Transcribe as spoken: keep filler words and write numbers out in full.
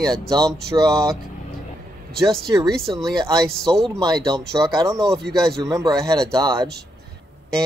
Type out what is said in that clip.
A dump truck. Just here recently, I sold my dump truck. I don't know if you guys remember, I had a Dodge.